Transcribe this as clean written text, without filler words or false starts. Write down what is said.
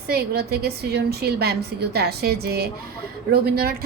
এগুলো থেকে সৃজনশীল বা এমসিকিউতে আসে যে রবীন্দ্রনাথ।